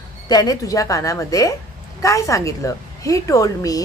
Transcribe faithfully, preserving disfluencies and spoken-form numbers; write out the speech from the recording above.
त्याने तुझ्या कानामध्ये काय सांगितलं? He told me.